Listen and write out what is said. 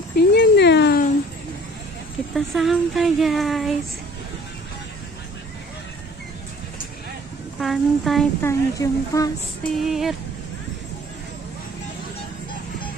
Ini dong. Kita sampai guys. Pantai Tanjung Pasir.